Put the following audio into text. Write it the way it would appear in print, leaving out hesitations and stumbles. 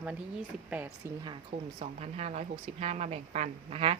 วันที่ 28 สิงหาคม 2565 มาแบ่งปันนะคะ